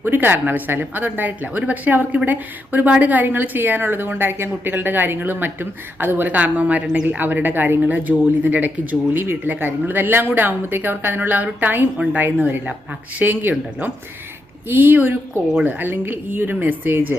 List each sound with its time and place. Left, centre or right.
0.0 s a woman's voice: right
7.2 s a woman's voice: right
14.7 s a woman's voice: right